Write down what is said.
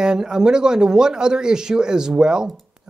And I'm going to go into one other issue as well.